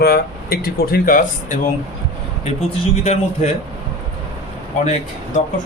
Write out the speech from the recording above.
একটি কঠিন কাজ এবং এই প্রতিযোগিতার মধ্যে অনেক দক্ষ।